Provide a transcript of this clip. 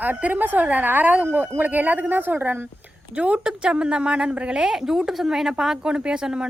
திரும்ப சொல்கிறேன், யாராவது உங்களுக்கு எல்லாத்துக்கும் தான் சொல்கிறேன். யூடியூப் சம்மந்தமான நண்பர்களே, யூடியூப் சம்மந்தமாக என்ன பார்க்கணும் பேசணும்னு.